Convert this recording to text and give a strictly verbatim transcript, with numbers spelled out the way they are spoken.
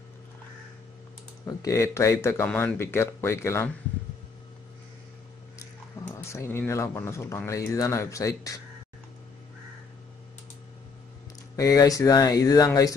Okay, try the command picker போய்க்கலாம். Sign in எல்லாம் பண்ண சொல்கிறாங்களே, இதுதான் website. Okay guys, இதுதான் இதுதான் கைஸ்.